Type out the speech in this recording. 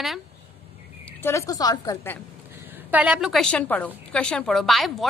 है। चलो इसको सॉल्व करते हैं। पहले आप लोग क्वेश्चन पढ़ो, क्वेश्चन पढ़ो। By what